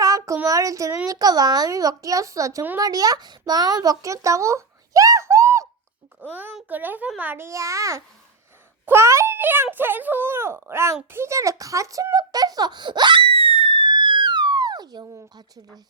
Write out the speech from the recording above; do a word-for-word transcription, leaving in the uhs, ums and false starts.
그 말을 들으니까 마음이 바뀌었어. 정말이야? 마음이 바뀌었다고? 야호! 응, 그래서 말이야. 과일이랑 채소랑 피자를 같이 먹겠어. 으아! 영혼 가출했어.